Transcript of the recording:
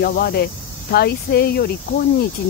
が我大成より今日。